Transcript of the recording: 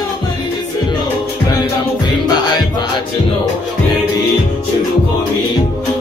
Kana ndikamupfimba aibva ati no. Baby, you call me.